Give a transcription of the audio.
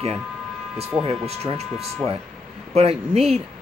Again. His forehead was drenched with sweat. But I need.